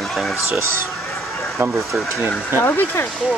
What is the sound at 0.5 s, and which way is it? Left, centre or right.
Speech, right.